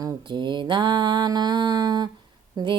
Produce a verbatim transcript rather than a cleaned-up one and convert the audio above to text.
दान.